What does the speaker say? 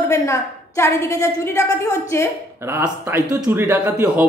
করবেন না, চারিদিকে যা চুরি ডাকাতি হচ্ছে। রাস্তায় তো চুরি ডাকাতি।